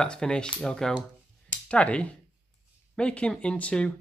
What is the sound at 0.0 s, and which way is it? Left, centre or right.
Speech, centre.